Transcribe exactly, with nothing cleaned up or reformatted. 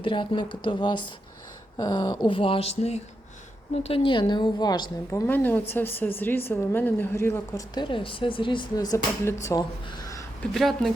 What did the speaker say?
Підрядник до вас е, уважний. Ну то ні, не уважний, бо в мене оце все зрізали, в мене не горіла квартира, і все зрізали западліцо. Підрядник.